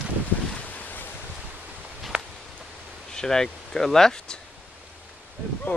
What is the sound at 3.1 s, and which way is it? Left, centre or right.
Speech, centre.